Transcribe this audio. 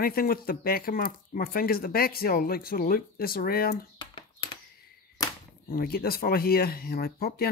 Anything with the back of my fingers at the back, see, I'll like sort of loop this around. And I get this fella here, and I pop down.